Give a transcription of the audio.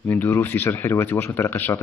من دروس شرح رواية ورش من طريق الشاطبي.